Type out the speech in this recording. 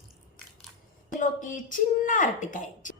లోకి చిన్న అరటికాయ.